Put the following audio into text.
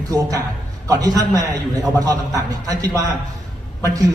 คือโอกาส ก่อนที่ท่านมาอยู่ในอบทต่างๆเนี่ยท่านคิดว่า มันคือ